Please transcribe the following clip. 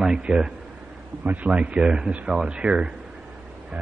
Much like this fellow's here.